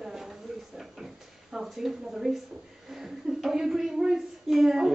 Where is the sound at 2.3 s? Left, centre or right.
Centre.